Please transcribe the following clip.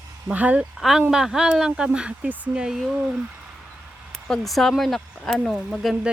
Mahal, ang mahal ng kamatis ngayon. Pag summer na ano, maganda.